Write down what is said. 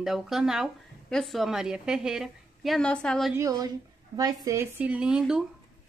Ao canal, eu sou a Maria Ferreira e a nossa aula de hoje vai ser esse lindo